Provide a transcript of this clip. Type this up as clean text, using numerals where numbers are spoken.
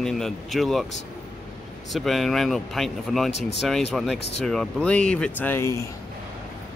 In the Dulux Super Enamel paint of the 1970s, right next to, I believe it's a